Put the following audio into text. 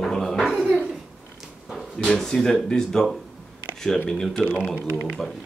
Hold on. You can see that this dog should have been neutered long ago, but